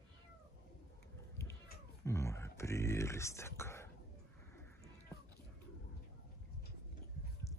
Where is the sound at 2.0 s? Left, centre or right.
Centre.